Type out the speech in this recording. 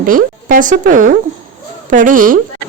పసుపు పొడి.